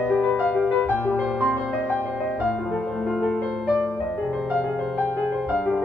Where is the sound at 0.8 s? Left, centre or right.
Left.